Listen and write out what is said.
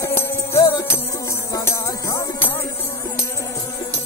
तेरे चूर करै छन छन।